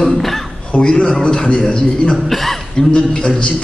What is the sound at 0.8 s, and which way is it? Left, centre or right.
A man's voice, left.